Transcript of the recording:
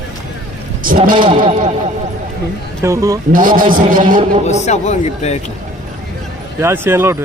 సమయం 40 సెకండ్లు. వస్తే అవ్వం ఇట్లా ఇట్లా. యా చేనులో.